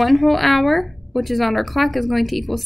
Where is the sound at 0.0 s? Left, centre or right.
Centre.